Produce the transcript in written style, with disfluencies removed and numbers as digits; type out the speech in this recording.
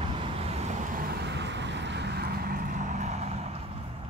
(no speech)